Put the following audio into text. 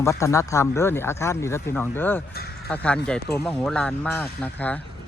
วัฒนธรรมเด้อนี่อาคารนี่เด้อพี่น้องเด้ออาคารใหญ่โตมโหฬารมากนะคะ